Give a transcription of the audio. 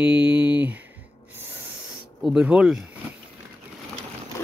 Overhaul.